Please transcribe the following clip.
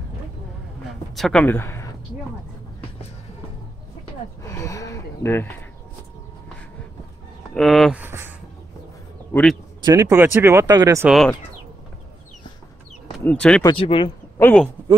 착합니다. 네. 우리 제니퍼가 집에 왔다 그래서 제니퍼 집을, 어이구.